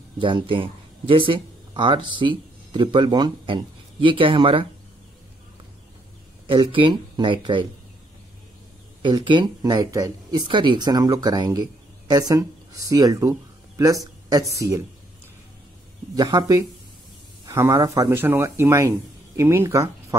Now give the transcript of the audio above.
जानते हैं। जैसे RC triple bond N, ये क्या है हमारा alkane nitrile, alkane nitrile. इसका रिएक्शन हम लोग कराएंगे SnCl2 plus HCl, जहां पे हमारा फॉर्मेशन होगा इमाइन, इमीन का।